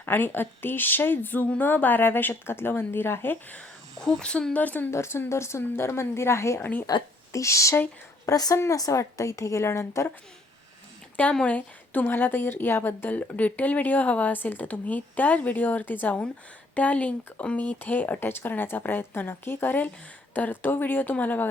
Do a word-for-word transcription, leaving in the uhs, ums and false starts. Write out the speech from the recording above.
आणि अतिशय जुनं बाराव्या शतकातलं मंदिर आहे. खूप सुंदर सुंदर सुंदर सुंदर मंदिर आहे आणि अतिशय प्रसन्न असं वाटतं इथे गेल्यानंतर. त्यामुळे तुम्हाला तर याबद्दल डिटेल व्हिडिओ हवा असेल तर तुम्ही त्या व्हिडिओवरती जाऊन त्या लिंक मी इथे अटॅच करण्याचा प्रयत्न नक्की करेल. तर तो व्हिडिओ तुम्हाला बघायचा.